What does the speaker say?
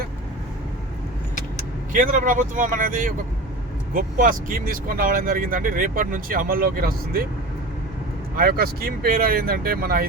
కేంద్ర ప్రభుత్వం అనేది ఒక గొప్ప స్కీమ్ తీసుకొని రావడం జరిగిందండి. రేపటి నుంచి అమల్లోకి వస్తుంది. ఆ యొక్క స్కీమ్ పేరు ఏంటంటే మన